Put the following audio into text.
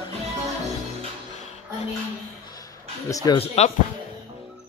This goes up.